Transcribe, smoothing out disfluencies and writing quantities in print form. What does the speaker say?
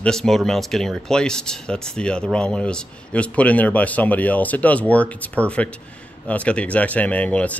This motor mount's getting replaced. That's the wrong one. It was put in there by somebody else. It does work. It's perfect. It's got the exact same angle and it's